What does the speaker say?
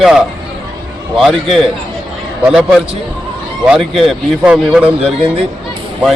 వారికే బలపరిచి వారికే బీఫామ్ ఇవ్వడం జరిగింది. మా.